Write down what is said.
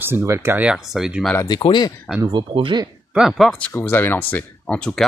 Une nouvelle carrière, ça avait du mal à décoller, un nouveau projet, peu importe ce que vous avez lancé. En tout cas,